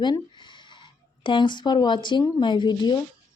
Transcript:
Thanks for watching my video.